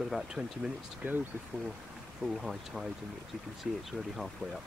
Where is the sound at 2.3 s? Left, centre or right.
Centre.